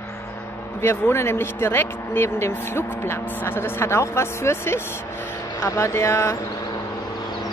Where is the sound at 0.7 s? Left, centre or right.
Left.